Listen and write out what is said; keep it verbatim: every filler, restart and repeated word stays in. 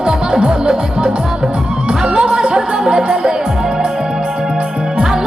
তোমার হলো যে বদনাম, ভালোবাসার জন্য পেলে। ভালো।